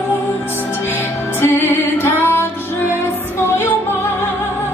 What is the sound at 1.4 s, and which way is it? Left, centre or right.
Music, left.